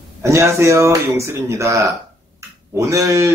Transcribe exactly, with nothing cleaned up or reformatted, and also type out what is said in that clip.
안녕하세요, 용슬입니다. 오늘